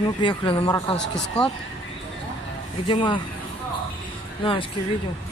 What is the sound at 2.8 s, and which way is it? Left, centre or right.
Speech, centre.